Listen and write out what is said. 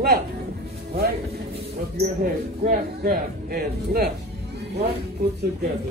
Left, right, up your head, grab, grab, and left, right, put together.